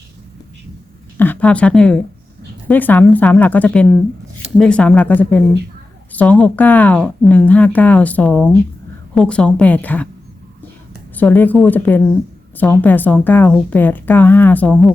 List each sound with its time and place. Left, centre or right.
1.2 s a woman's voice: centre
11.1 s speech: centre